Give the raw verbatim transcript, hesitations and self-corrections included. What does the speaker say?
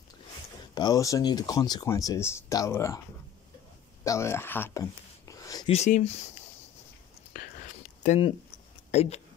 But I also knew the consequences that were that would happen. You see, then I.